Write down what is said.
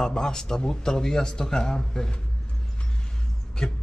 Basta, buttalo via sto camper. Che